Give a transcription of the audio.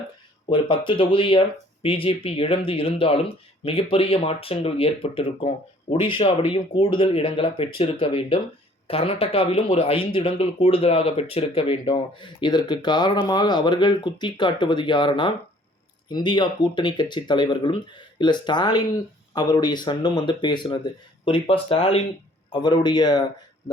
ஒரு 10 தொகுதியை பிஜேபி இழந்து இருந்தாலும் மிகப்பெரிய மாற்றங்கள் ஏற்பட்டிருக்கும். ஒடிஷாவிலையும் கூடுதல் இடங்களை பெற்றிருக்க வேண்டும். கர்நாடகாவிலும் ஒரு 5 இடங்கள் கூடுதலாக பெற்றிருக்க வேண்டும். இதற்கு காரணமாக அவர்கள் குத்தி காட்டுவது யாருன்னா இந்தியா கூட்டணி கட்சி தலைவர்களும் இல்லை ஸ்டாலின் அவருடைய சன்னும் வந்து பேசுனது. குறிப்பாக ஸ்டாலின் அவருடைய.